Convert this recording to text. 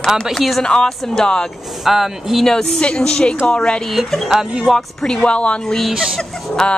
But he is an awesome dog. He knows sit and shake already. He walks pretty well on leash.